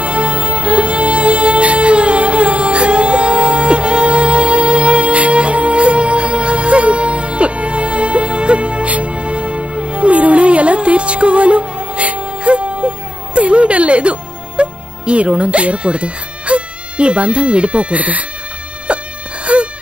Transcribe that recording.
మీ రుణం ఎలా తీర్చుకోవాలో తెలియడం లేదు. ఈ రుణం తీరకూడదు, ఈ బంధం విడిపోకూడదు.